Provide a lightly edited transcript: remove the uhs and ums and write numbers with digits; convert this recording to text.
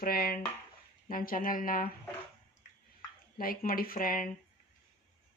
Friend, ನನ್ನ ಚಾನಲ್ನ like ಮಾಡಿ ಫ್ರೆಂಡ್.